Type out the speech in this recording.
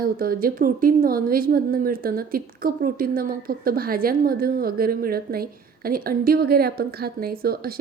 होतं, जे प्रोटीन नॉनव्हेजमधनं मिळतं ना, तितकं प्रोटीन ना मग फक्त भाज्यांमधून वगैरे मिळत नाही आणि अंडी वगैरे आपण खात नाही. सो अशा.